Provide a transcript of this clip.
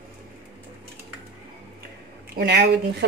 ونعاود.